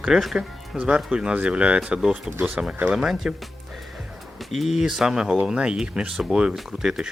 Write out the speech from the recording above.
Кришки зверху, і у нас з'являється доступ до самих елементів. І саме головне їх між собою відкрутити.